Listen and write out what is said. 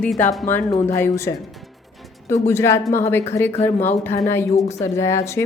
તાપમાન નોંધાયું છે. તો ગુજરાતમાં હવે ખરેખર માવઠાના યોગ સર્જાયા છે.